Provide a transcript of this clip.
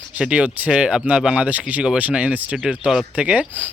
সেটি হচ্ছে আপনার বাংলাদেশ কৃষি গবেষণা ইনস্টিটিউটের তরফ থেকে।